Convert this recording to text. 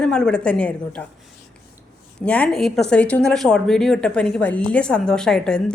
ആൾ ഇവിടെ തന്നെയായിരുന്നു കേട്ടോ. ഞാൻ ഈ പ്രസവിച്ചു എന്നുള്ള ഷോർട്ട് വീഡിയോ ഇട്ടപ്പോൾ എനിക്ക് വലിയ സന്തോഷമായിട്ടോ.